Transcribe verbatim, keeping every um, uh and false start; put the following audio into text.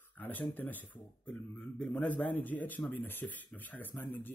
علشان تنشفه. بالمناسبة يعني ال GH ما بينشفش، مفيش حاجة اسمها ان ال.